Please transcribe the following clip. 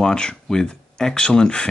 Watch with excellent